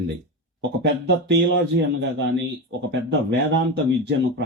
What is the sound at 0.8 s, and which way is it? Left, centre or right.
Speech, right.